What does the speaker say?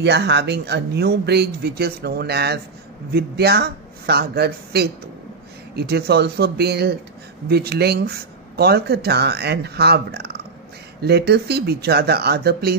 We are having a new bridge which is known as Vidyasagar Setu. It is also built which links Kolkata and Howrah. Let us see which are the other places.